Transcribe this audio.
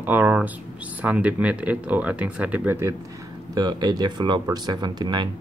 Or Sandip made it. Oh, I think Sandip made it. The A developer 79.